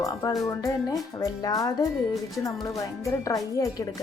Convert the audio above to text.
അപ്പോൾ അതുകൊണ്ട് തന്നെ വല്ലാതെ വേവിച്ച് നമ്മൾ ഭയങ്കര ഡ്രൈ ആക്കി എടുക്കുക.